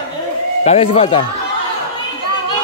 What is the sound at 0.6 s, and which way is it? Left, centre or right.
Speech, left.